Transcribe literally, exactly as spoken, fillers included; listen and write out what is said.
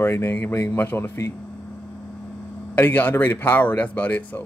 Or anything. He really much on the feet. I think he got underrated power. That's about it. So.